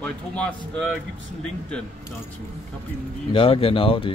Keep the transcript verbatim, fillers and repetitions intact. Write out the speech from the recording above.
Bei Thomas äh, gibt es einen Link denn dazu. Ich hab ihm die Ja, genau, die.